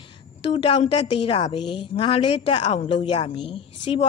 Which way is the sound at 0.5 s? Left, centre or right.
Left.